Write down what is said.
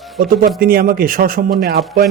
অতঃপর তিনি আমাকে সসম্মানে আপ্যায়ন।